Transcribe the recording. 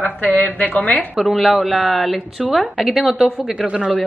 Para hacer de comer. Por un lado la lechuga. Aquí tengo tofu, que creo que no lo voy a